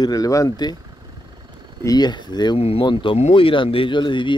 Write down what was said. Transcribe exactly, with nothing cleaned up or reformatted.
Relevante y es de un monto muy grande, yo le diría.